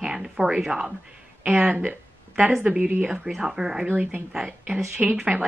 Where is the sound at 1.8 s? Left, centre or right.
Right.